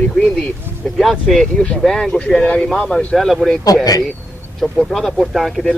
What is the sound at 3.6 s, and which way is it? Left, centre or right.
Speech, left.